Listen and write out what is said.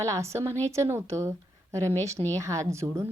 मला असं म्हणायचं नव्हतं. रमेशने हात जोडून.